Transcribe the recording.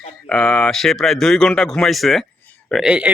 সে প্রায় 2 ঘন্টা ঘুমাইছে। এই।